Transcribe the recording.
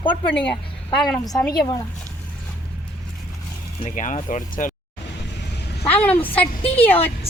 Support பண்ணுங்க. வாங்க நம்ம சமைக்க போகலாம். இந்த கேமரா தொடச்சா. வாங்க நம்ம சட்டியை வச்சு.